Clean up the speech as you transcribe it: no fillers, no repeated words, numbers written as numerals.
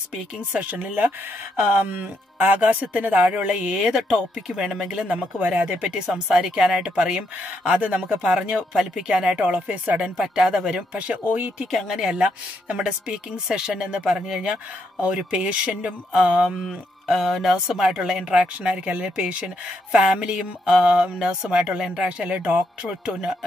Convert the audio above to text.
Speaking സെഷനിൽ ആകാശത്തിന് താഴെയുള്ള ഏത് ടോപ്പിക്ക് വേണമെങ്കിലും നമുക്ക് വരാം. അതേപ്പറ്റി സംസാരിക്കാനായിട്ട് പറയും. അത് നമുക്ക് പറഞ്ഞ് ഫലിപ്പിക്കാനായിട്ട് all of A sudden പറ്റാതെ വരും. പക്ഷേ OETക്ക് അങ്ങനെയല്ല. നമ്മുടെ സ്പീക്കിംഗ് സെഷൻ എന്ന് പറഞ്ഞു കഴിഞ്ഞാൽ ഒരു പേഷ്യൻറ്റും നേഴ്സുമായിട്ടുള്ള ഇൻട്രാക്ഷൻ ആയിരിക്കും, അല്ലെങ്കിൽ പേഷ്യന്റ് ഫാമിലിയും നേഴ്സുമായിട്ടുള്ള ഇൻട്രാക്ഷൻ, അല്ലെങ്കിൽ ഡോക്ടർ ടു.